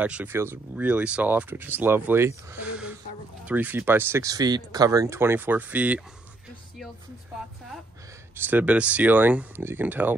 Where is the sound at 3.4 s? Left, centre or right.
Centre.